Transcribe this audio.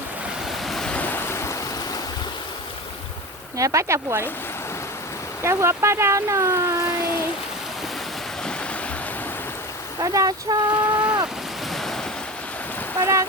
ไหนป้าจับหัวดิ จับหัวป้าดาวหน่อย ป้าดาวชอบ ป้าดาว